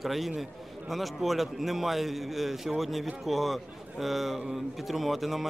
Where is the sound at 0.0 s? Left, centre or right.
Centre.